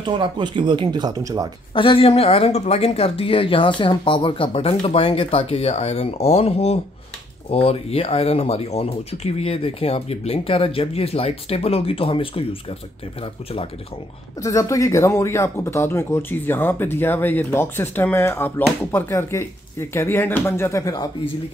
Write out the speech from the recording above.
तो और आपको इसकी वर्किंग दिखाता हूँ चला के। अच्छा जी, हमने आयरन को प्लग इन कर दी है। यहाँ से हम पावर का बटन दबाएंगे ताकि यह आयरन ऑन हो, और ये आयरन हमारी ऑन हो चुकी हुई है। देखें आप, ये ब्लिंक कर रहा है। जब ये लाइट स्टेबल होगी तो हम इसको यूज़ कर सकते हैं। फिर आपको चला के दिखाऊंगा। अच्छा, जब तक ये गर्म हो रही है आपको बता दूं एक और चीज़, यहाँ पे दिया हुआ है ये लॉक सिस्टम है। आप लॉक ऊपर करके ये कैरी हैंडल बन जाता है, फिर आप इजीली।